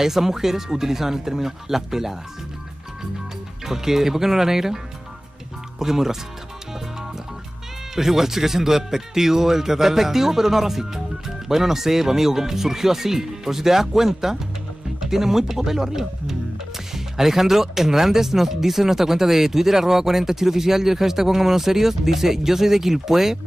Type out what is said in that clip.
Esas mujeres utilizaban el término las peladas. Porque, ¿Y por qué no la negra? Porque es muy racista. Pero igual sigue siendo despectivo el tratar. Despectivo, pero no racista. Bueno, no sé, pues, amigo, surgió así. Por si te das cuenta, tiene muy poco pelo arriba. Alejandro Hernández nos dice en nuestra cuenta de Twitter, @40chileoficial y el hashtag pongámonos serios, dice, yo soy de Quilpué.